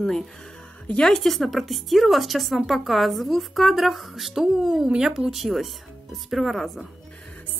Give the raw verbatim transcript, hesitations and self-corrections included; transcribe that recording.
Я, естественно, протестировала, сейчас вам показываю в кадрах, что у меня получилось с первого раза.